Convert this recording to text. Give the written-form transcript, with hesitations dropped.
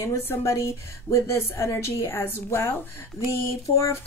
In with somebody with this energy as well. The Four of